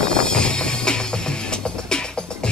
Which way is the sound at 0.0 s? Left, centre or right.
Centre.